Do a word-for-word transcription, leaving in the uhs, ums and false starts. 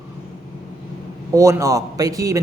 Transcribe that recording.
โอนออกไปที่